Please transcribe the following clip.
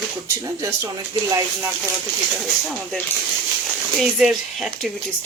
করছি না, জাস্ট অনেকদিন লাইভ না করাতে যেটা হয়েছে, আমাদের পেজের অ্যাক্টিভিটিসটা।